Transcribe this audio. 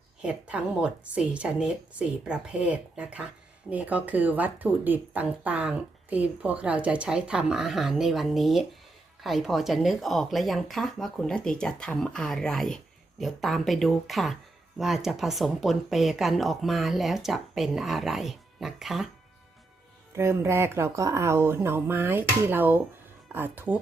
เห็ดทั้งหมด 4 ชนิด 4 ประเภทนะคะ นี่ก็คือวัตถุดิบต่างๆ ที่พวกเราจะใช้ทำอาหารในวันนี้ ใครพอจะนึกออกแล้วยังคะว่าคุณรติจะทำอะไร เดี๋ยวตามไปดูค่ะ ว่าจะผสมปนเปกันออกมาแล้วจะเป็นอะไรนะคะ เริ่มแรกเราก็เอาหน่อไม้ที่เรา ทุบ